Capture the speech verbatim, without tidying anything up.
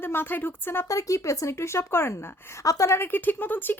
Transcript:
মাথায় ঢুকছে না? আপনারা কি পেয়েছেন একটু হিসাব করেন না। আপনারা নাকি ঠিক মতন।